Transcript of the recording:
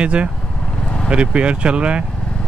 है, रिपेयर चल रहा है।